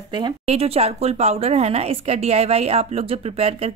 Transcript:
हैं। ये जो चारकोल पाउडर है ना, इसका DIY आप लोग जब प्रिपेयर कर।